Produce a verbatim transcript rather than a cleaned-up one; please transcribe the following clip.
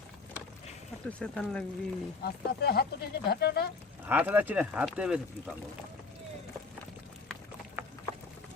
একটু চেতন লাগবি। আস্তে আস্তে হাত তো টেনে ঘাটো না। হাত রাখছি না, হাতে বেশি কি পাবো।